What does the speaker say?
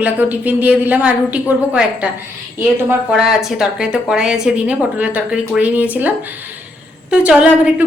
ওগুলোকেও tiffin দিয়ে দিলাম। আর রুটি করবো কয়েকটা, তোমার করা আছে, তরকারি তো করাই আছে দিনে, পটলের তরকারি করেই নিয়েছিলাম। তো চলো এখন একটু।